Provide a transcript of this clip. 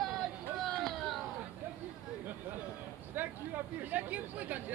自打球アピール。自打球っぽい感じ。